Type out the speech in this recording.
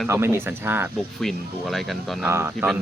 เขาไม่มีสัญชาติ ปลูกฝิ่นปลูกอะไรกันตอนนั้นที่ ตอน เป็น